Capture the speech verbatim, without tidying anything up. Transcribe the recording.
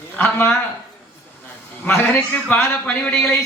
ஆமா, மகனுக்கு பாத பணிவிடைகளை.